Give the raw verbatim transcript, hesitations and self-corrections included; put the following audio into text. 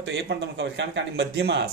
તો એ પણ તમને ખબર છે, કારણ કે આની મધ્યમાં.